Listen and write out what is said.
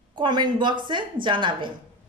Comment বক্সে জানাবেন।